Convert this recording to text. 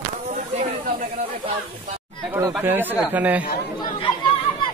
তো ফ্রেন্ডস, এখানে।